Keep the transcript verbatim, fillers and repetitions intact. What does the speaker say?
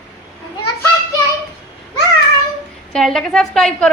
চ্যানেলটাকে সাবস্ক্রাইব করো।